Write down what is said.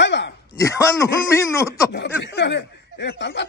Ahí va. Llevan un minuto. No, está el